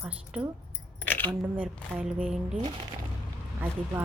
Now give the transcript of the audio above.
First పండు మిరపకాయలు వేయండి. అది.